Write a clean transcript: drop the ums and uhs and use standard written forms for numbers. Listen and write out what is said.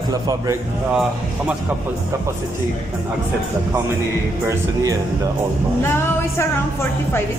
La Fabrique, how much capacity can accept? Like how many person here in the whole bar? Now it's around 45.